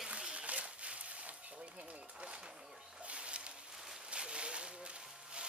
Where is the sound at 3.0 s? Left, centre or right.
Right.